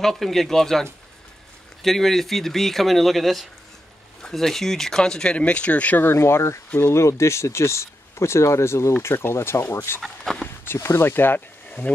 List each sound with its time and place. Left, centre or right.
0.0 s speech: centre; by 6.0 s left
6.0 s speech: left
10.0 s speech: centre
10.6 s speech: left